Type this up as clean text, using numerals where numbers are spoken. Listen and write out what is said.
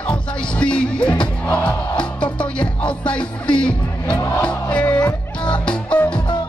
Ozajstný. Toto je ozajstný. E, a, o, o.